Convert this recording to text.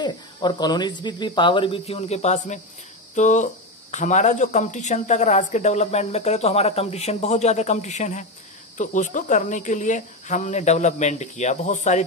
और कॉलोनीज भी थी, पावर भी थी उनके पास में। तो हमारा जो कंपटीशन था, अगर आज के डेवलपमेंट में करें तो हमारा कंपटीशन बहुत ज़्यादा कंपटीशन है। तो उसको करने के लिए हमने डेवलपमेंट किया, बहुत सारी।